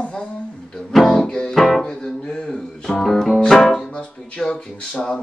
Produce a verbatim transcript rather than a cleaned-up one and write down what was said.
The man gave me the news. He said, "You must be joking, son."